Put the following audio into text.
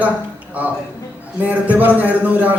നേരത്തെ പറഞ്ഞായിരുന്നു.